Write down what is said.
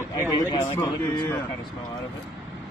I get, yeah, like a liquid smoke kind of smell out of it.